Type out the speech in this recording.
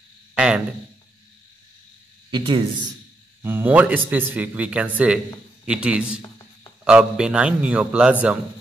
And it is more specific, we can say it is a benign neoplasm.